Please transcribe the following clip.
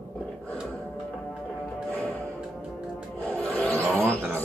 No, te la